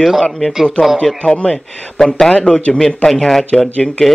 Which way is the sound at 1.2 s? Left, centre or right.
Left.